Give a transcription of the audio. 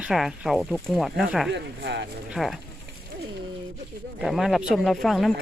ค่ะ เข้าทุกงวดเนาะค่ะ ค่ะ ก็มารับชมรับฟังนำ